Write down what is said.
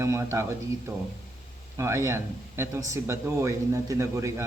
Mga tao dito. O, ayan, etong si Badoy na tinaguri.